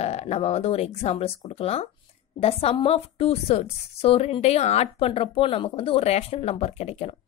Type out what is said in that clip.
நம்ம வந்து ஒரு எக்ஸாம்பிள்ஸ் கொடுக்கலாம். The sum of two surds. So ரெண்டையும் ஆட் பண்ணுறப்போ நமக்கு வந்து ஒரு ரேஷ்னல் நம்பர் கிடைக்கணும்.